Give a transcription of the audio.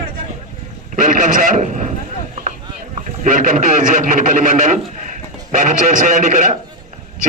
Welcome sir, welcome to SGF Munipalli mandal. Babu, chairs వేయండి ఇక్కడ.